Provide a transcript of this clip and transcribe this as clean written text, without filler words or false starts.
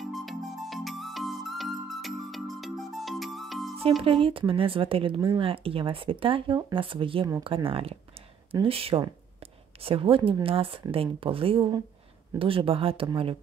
Всім привіт! Мене звати Людмила і я вас вітаю на своєму каналі. Ну що, сьогодні в нас день поливу, дуже багато малюків.